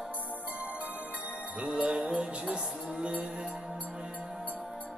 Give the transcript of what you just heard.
The language is living.